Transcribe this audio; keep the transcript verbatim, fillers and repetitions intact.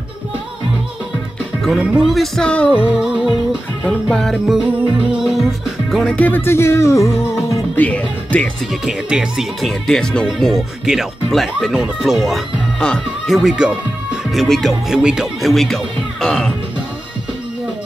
Gonna move your soul, gonna body move, gonna give it to you. Yeah, dance till you can't dance till you can't dance no more. Get off the black and on the floor. Uh, here we go, here we go, here we go, here we go. Uh.